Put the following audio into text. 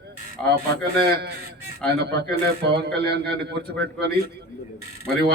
ఆ పక్కనే ఆయన పక్కనే పవన్ కళ్యాణ్ గారిని కూర్చోబెట్టుకొని మరి.